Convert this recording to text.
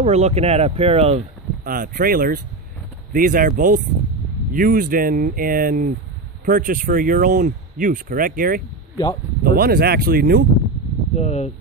We're looking at a pair of trailers. These are both used and purchased for your own use, correct, Gary? Yep. The one is actually new. The